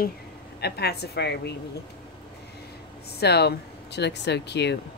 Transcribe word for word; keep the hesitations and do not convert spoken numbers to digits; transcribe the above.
A pacifier baby. So she looks so cute.